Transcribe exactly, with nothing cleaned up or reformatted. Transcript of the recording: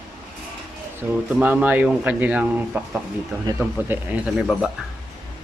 So tumama yung kanilang pakpak dito, nitong puti, ayun sa may baba.